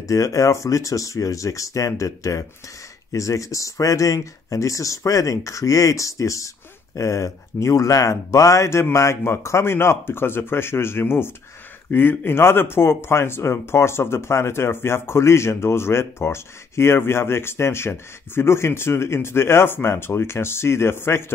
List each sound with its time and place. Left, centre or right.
0.0 s speech: left